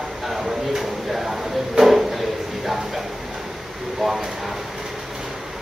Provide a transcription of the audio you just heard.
วันนี้ผมจะมาเล่นเพลงทะเลสีดำกับ พี่บอลนะครับ